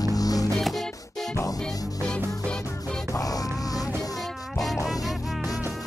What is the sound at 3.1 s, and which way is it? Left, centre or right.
Music, left.